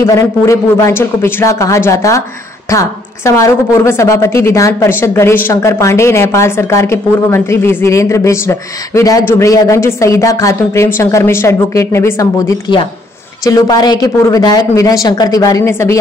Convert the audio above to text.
वरन पूरे पूर्वांचल को पिछड़ा कहा जाता था। समारोह को पूर्व सभापति विधान परिषद गणेश शंकर पांडे, नेपाल सरकार के पूर्व मंत्री वीरेंद्र मिश्र, विधायक झुमरियागंज सईदा खातून प्रेम शंकर मिश्र एडवोकेट ने भी संबोधित किया। चिल्लूपार है कि पूर्व विधायक विनय शंकर तिवारी ने सभी